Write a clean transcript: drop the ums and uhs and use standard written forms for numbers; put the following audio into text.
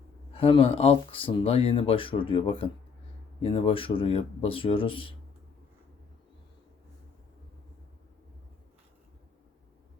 Hemen alt kısımda yeni başvuru diyor. Bakın. Yeni başvuruyu basıyoruz.